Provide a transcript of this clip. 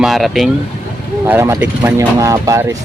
Marating para matikman yung pares.